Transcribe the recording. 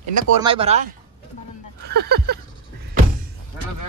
इनने कोरमा ही भरा है।